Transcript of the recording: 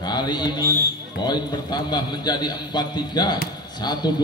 Kali ini poin bertambah menjadi 4-3. 1-2.